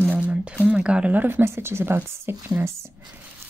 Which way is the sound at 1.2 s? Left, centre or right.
Right.